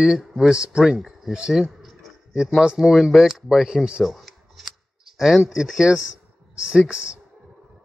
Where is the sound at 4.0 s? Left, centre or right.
Centre.